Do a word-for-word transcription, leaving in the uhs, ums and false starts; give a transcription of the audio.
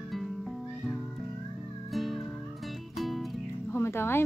ඔහොම තමයි.